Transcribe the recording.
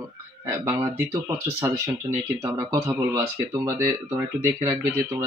বাংলা দ্বিতীয় পত্রের সাজেশনটা নিয়ে কিন্তু আমরা কথা বলবো আজকে। তোমরা একটু দেখে রাখবে যে তোমরা।